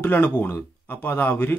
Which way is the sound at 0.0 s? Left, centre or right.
Left.